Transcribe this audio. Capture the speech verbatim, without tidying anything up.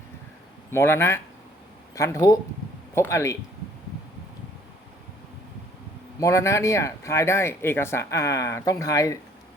มรณะ พันธุภพอริ มรณะเนี่ยทายได้เอกสารอ่าต้องทาย